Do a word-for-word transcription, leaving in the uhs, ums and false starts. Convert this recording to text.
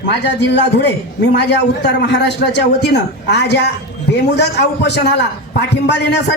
माझ्या जिल्हा धुळे, मी माझ्या उत्तर महाराष्ट्राच्या वतीनं आज या बेमुदत उपोषणाला पाठिंबा देण्यासाठी.